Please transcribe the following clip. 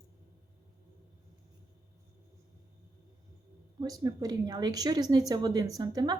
Ось ми порівняли. Якщо різниця в 1 см,